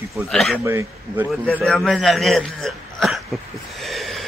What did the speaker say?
Pozdrawiamy u Herkulesa. Pozdrawiamy na Wiedniu.